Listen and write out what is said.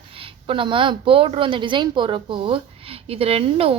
இப்போ நம்ம போடுறோம், அந்த டிசைன் போடுறப்போ இது ரெண்டும்.